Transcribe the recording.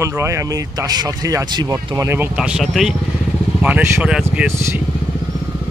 রয়, আমি তার সাথেই আছি বর্তমানে এবং তার সাথেই বানেশ্বরে আজকে এসেছি।